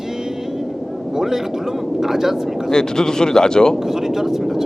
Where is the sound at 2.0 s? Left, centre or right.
Centre.